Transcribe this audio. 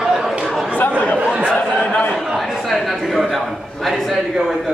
Sounds like a fun Saturday night. I decided not to go with that one. I decided to go with the